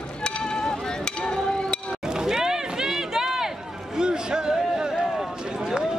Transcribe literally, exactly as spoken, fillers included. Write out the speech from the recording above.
Gezi'de!